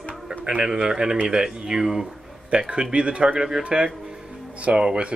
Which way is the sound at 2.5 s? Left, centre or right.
Right.